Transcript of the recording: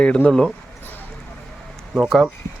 ഇടുന്നുള്ളൂ. നോക്കാം.